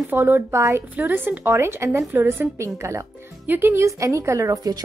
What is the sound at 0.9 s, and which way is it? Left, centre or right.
Speech, right.